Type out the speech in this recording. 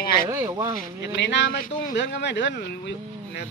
เฮ้ย ว่าง ไม่น่าไม่ตุ้ง เดินก็ไม่เดิน